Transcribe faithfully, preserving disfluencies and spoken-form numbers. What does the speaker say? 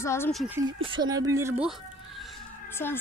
Lazım çünkü sönebilir bu. Son.